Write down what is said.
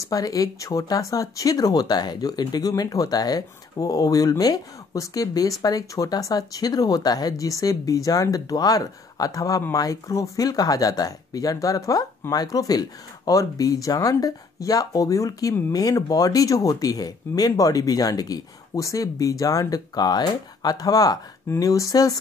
पर एक छोटा सा छिद्र होता है, जो इंटेग्यूमेंट होता है वो ओव्यूल में, उसके बेस पर एक छोटा सा छिद्र होता है जिसे बीजांड द्वार अथवा माइक्रोफिल कहा जाता है। बीजांड द्वार अथवा माइक्रोफिल। और बीजांड या ओव्यूल की मेन बॉडी जो होती है, मेन बॉडी बीजांड की, उसे बीजांड काय अथवा न्यूसेल्स।